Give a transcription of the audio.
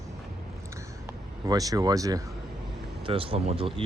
Вашій увазі Tesla Model.